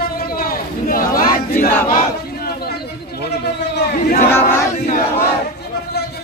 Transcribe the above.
ଜିନ୍ଦାବାଦ, ଜିନ୍ଦାବାଦ। ଜିନ୍ଦାବାଦ, ଜିନ୍ଦାବାଦ।